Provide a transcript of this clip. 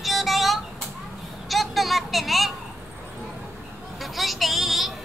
中だよ。ちょっと待ってね。映していい？